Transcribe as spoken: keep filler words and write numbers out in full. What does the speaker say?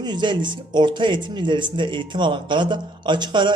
yüzde ellisi orta eğitimin ilerisinde eğitim alan Kanada açık ara.